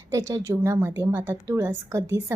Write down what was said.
त्याच्या जीवनामध्ये माता तुळस कधीच.